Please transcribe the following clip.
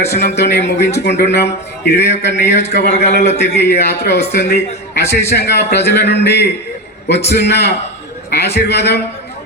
దర్శనంతో ముగించుకుంటున్నాం. 21 నియోజకవర్గాలలో తిరిగి ఈ యాత్ర వస్తుంది. అశేషంగా ప్రజల నుండి వస్తున్న ఆశీర్వాదం.